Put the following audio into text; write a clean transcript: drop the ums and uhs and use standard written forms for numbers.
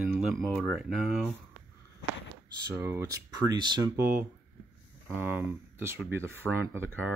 In limp mode right now, so it's pretty simple. This would be the front of the car.